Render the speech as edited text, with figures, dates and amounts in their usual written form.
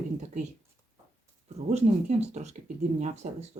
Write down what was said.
Він такий пружненький, він трошки підімнявся листочок.